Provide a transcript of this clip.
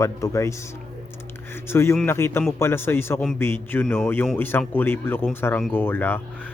To guys. So yung nakita mo pala sa isa kong video, no, yung isang kulay blue kong saranggola.